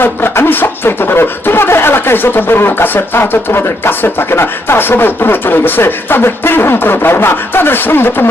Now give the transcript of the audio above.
আমি সবচাইতে বড়। তোমাদের এলাকায় যত বড় লোক আছে তারা তো তোমাদের কাছে থাকে না, তারা সবাই দূরে চলে গেছে, তাদের টেলিফোন করে পাও না, তাদের সঙ্গে তোমরা।